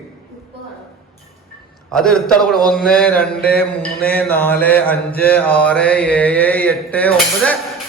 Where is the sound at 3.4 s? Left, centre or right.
Left.